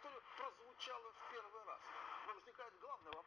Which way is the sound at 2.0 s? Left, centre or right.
Centre.